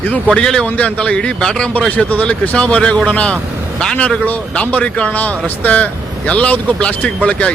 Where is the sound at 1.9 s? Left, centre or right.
Left.